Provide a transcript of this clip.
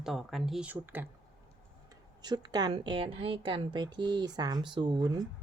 ต่อกันที่ชุดกัน ชุดกันแอดให้กันไปที่ 30